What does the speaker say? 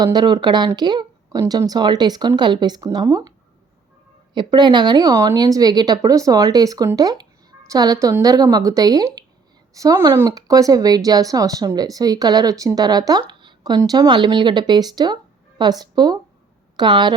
తొందర ఉడకడానికి కొంచెం సాల్ట్ వేసుకొని కలిపేసుకుందాము. ఎప్పుడైనా కానీ ఆనియన్స్ వేగేటప్పుడు సాల్ట్ వేసుకుంటే చాలా తొందరగా మగ్గుతాయి. సో మనం ఎక్కువసేపు వెయిట్ చేయాల్సిన అవసరం లేదు. సో ఈ కలర్ వచ్చిన తర్వాత కొంచెం అల్లం ఎల్లిగడ్డ పేస్ట్, పసుపు, కారం.